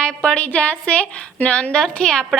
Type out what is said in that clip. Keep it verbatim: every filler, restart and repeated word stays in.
પડી જશે ને અંદરથી આપણા.